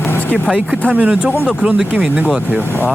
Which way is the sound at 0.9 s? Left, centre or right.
Right.